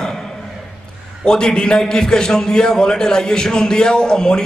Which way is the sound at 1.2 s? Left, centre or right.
Centre.